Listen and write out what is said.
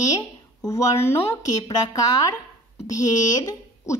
वर्णों के प्रकार, भेद,